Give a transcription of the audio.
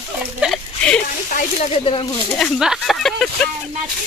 Pipe ଲଗେଇଦେବା ମୁହଁରେ।